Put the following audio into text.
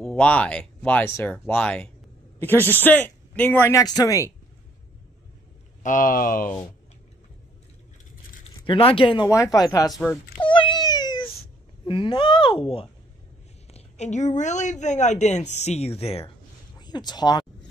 Why? Why, sir? Why? Because you're sitting right next to me! Oh. You're not getting the Wi-Fi password. Please! No! And you really think I didn't see you there? What are you talking?